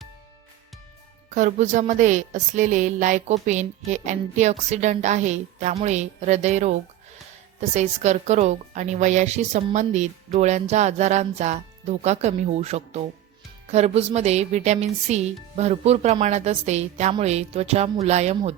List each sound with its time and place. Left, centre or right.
1.3 s speech: right
7.8 s speech: right